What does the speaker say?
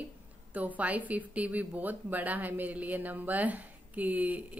तो 550 भी बहुत बड़ा है मेरे लिए नंबर कि।